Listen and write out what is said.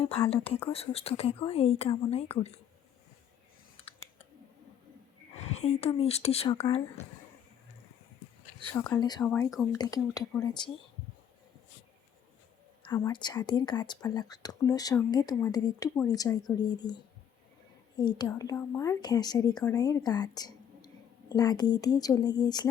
ভালো থেকো, সুস্থ থেকো, এই কামনাই করি। এই তো মিষ্টি সকাল। সকালে সবাই ঘুম থেকে উঠে পড়েছি। আমার ছাদের গাছপালাগুলোর সঙ্গে তোমাদের একটু পরিচয় করিয়ে দিই। এইটা হলো আমার খেসারি কড়াইয়ের গাছ, লাগিয়ে দিয়ে চলে গিয়েছিলাম।